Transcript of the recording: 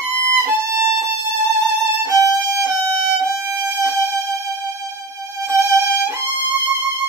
(no speech)